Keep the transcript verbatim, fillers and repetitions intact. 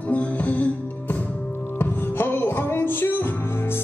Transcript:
My hand. Oh, won't you?